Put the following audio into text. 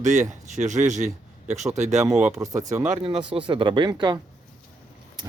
Чи жижі, якщо то йде мова про стаціонарні насоси, драбинка.